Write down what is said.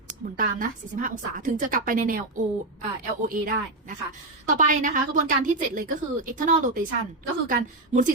หมุนตามนะ 45 องศา ถึงจะกลับไปในแนว LOA ได้นะคะ ต่อไปนะคะ กระบวนการที่ 7 เลยก็คือ external rotation ก็คือการหมุน